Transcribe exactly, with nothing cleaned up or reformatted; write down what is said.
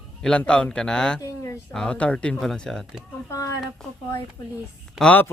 Ilang taon ka na? thirteen years old. Ah, thirteen pa lang si ate. Ang pangarap ko po ay police. Ah,